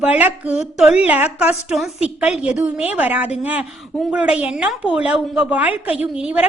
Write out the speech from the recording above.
வழக்கு, தொல்லை, கஷ்டம், சிக்கல் எதுவுமே வராதுங்க. உங்களோட எண்ணம் போல உங்க வாழ்க்கையும் இனிவர.